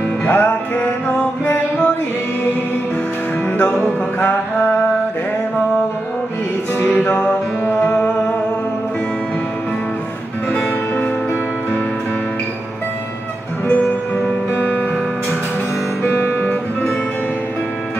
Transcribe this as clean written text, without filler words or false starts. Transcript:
だけのメモリー、どこかでもう一度。